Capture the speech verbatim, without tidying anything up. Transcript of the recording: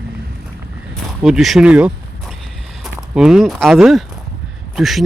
Bu düşünüyor. Bunun adı Düşünen.